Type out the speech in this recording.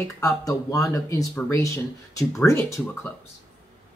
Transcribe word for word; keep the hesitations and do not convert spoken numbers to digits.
Up the wand of inspiration to bring it to a close.